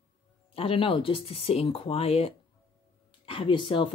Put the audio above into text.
I don't know, just to sit in quiet, have yourself